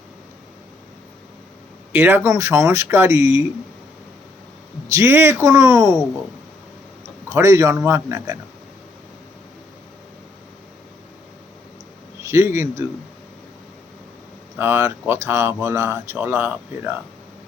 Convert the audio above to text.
এরকম সংস্কারী যে কোনো ঘরে জন্মাক না কেন, সে কিন্তু তার কথা বলা, চলা ফেরা।